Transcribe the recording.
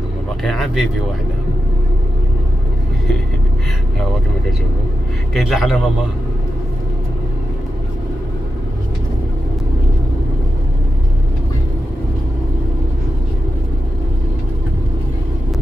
باقي عا bébé واحدة. ها هو كما كتشوفوا كيتلاح على ماما.